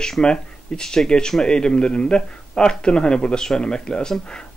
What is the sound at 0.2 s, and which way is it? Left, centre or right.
Speech, centre.